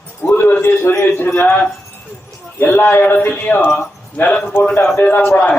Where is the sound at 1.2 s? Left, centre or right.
Left.